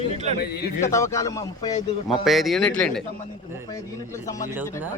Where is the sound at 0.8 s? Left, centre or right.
Centre.